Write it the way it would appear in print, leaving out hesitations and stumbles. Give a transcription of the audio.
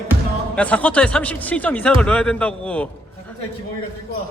야, 4쿼터에 37점 이상을 넣어야 된다고. 갑자기 기범이가 뛸 거야.